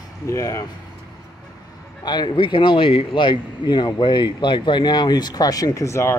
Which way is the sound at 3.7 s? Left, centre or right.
Left.